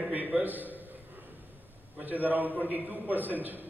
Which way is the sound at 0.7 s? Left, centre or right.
Right.